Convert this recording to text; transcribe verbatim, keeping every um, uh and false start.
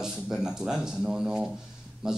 Súper natural, o sea, no, no, más.